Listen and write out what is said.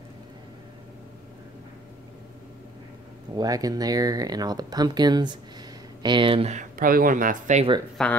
Wagon there and all the pumpkins. And probably one of my favorite finds.